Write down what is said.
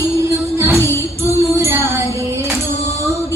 നമിപ്പു മുരാരേ.